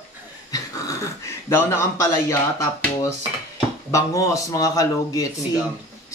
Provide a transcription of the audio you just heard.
Dahon ng ampalaya, tapos bangos, mga kalugit. Sinigang.